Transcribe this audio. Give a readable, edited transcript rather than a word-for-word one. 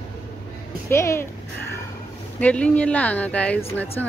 Hey. Ngelinye ilanga guys ngathenga.